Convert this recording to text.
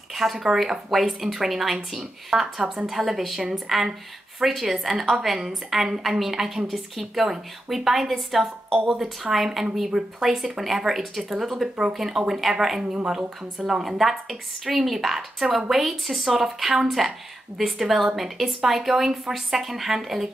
Category of waste in 2019. Laptops and televisions and fridges and ovens, and I mean, I can just keep going. We buy this stuff all the time and we replace it whenever it's just a little bit broken or whenever a new model comes along, and that's extremely bad. So a way to sort of counter this development is by going for second-hand.